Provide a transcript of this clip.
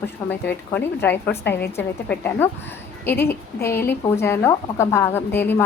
పుష్పం అయితే పెట్టుకొని డ్రై ఫ్రూట్స్ నైవేద్యం అయితే పెట్టాను. ఇది డైలీ పూజలో ఒక భాగం. డైలీ.